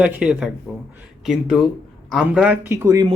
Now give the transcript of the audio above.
খেয়ে থাকবো। কিন্তু আমরা কি করি?